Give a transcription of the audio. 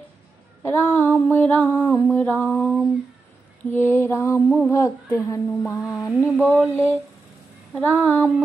राम राम राम। ये राम भक्त हनुमान बोले राम।